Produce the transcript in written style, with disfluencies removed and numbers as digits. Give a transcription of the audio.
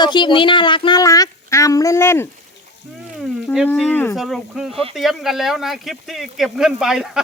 คลิปนี้น่ารักน่ารักอำเล่นเล่น FC สรุปคือเขาเตรียมกันแล้วนะ คลิปที่เก็บเงินไปนะ